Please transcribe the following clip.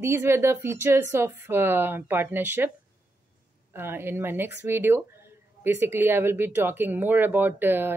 These were the features of partnership. In my next video, basically I will be talking more about